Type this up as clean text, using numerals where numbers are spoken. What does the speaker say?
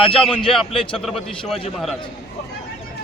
राजा म्हणजे आपले छत्रपती शिवाजी महाराज.